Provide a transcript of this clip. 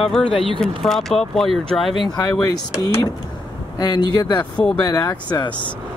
Cover that you can prop up while you're driving highway speed, and you get that full bed access.